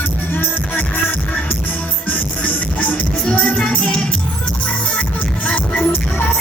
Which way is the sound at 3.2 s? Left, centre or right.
Centre.